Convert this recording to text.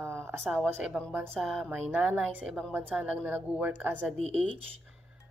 Asawa sa ibang bansa, may nanay sa ibang bansa na nag-work as a DH.